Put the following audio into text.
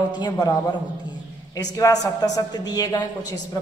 होती हैं, बराबर होती हैं। इसके बाद सत्य सत्य दिए गए हैं कुछ इस प्रकार।